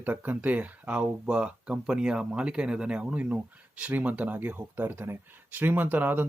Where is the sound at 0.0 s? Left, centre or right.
Right.